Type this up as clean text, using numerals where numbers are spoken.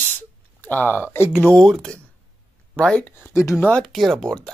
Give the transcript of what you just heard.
ignore them, right? They do not care about that.